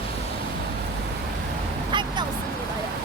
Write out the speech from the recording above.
할 게 없습니다.